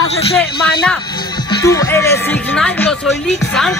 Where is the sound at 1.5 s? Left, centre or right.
Centre.